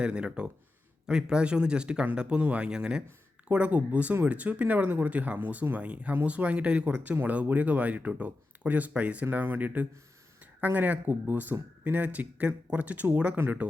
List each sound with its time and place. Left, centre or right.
0.0 s speech: centre
9.2 s speech: right